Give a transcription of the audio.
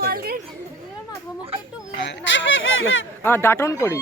হ্যাঁ, ডাটন করি।